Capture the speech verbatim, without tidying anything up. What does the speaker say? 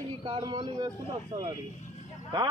ఈ కార్డు మందు వేసుకుంటే వస్తుంది అది.